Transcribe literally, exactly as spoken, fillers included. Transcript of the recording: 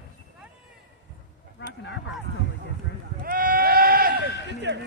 Rockin' Arbor is totally different. I mean,